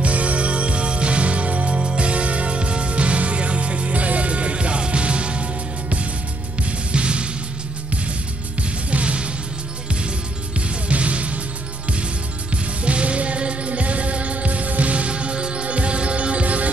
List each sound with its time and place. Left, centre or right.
0.0 s music: right
8.9 s music: right
10.9 s music: right
12.8 s music: right